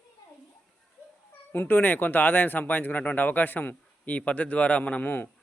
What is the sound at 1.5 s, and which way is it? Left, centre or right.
A man's voice, left.